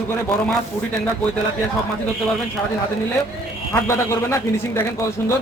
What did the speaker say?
করে বড় মাছ, পুঁটি, ট্যাংরা, কই, তেলাপিয়া সব মাছই ধরতে পারবেন। সারাদিন হাতে নিলে হাত ব্যথা করবে না। ফিনিশিং দেখেন কত সুন্দর।